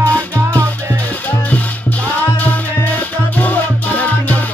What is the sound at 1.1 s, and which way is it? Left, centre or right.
Music, left.